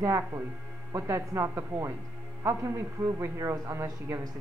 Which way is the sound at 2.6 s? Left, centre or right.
Right.